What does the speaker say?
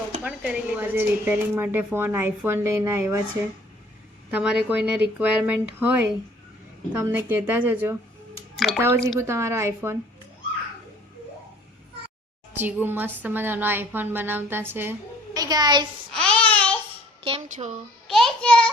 પણ કરી લીધો. આજે રિપેરિંગ માટે ફોન આઈફોન લઈને આવ્યા છે. તમારે કોઈને રિક્વાયરમેન્ટ હોય તો અમને કહેતા જજો. બતાવો જીગુ, તમારો આઈફોન. જીગુ મસ્ત મજાનો આઈફોન બનાવતા છે. હાય ગાઈસ, કેમ છો?